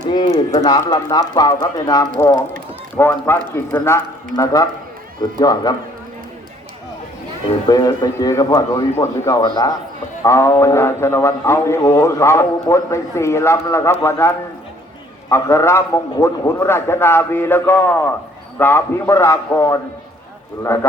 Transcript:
ที่สนามลำน้ำเปล่าครับในนามของพรพัฒน์กิษณะนะครับ สุดยอดครับ ไปเจอกับพ่อโดยมนต์ที่เก่ากันนะ เอา พญาชนวัน เอา โอ้ เอาบนไปสี่ลำแล้วครับวันนั้น อัครมงคลขุนราชนาวีแล้วก็สาวพิงพรากร นะครับ